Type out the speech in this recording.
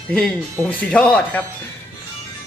นี่ผมสิทอดครับ